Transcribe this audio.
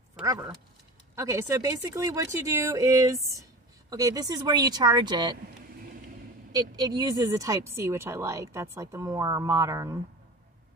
Forever. Okay, so basically what you do is, okay, this is where you charge it. It uses a Type C, which I like. That's like the more modern.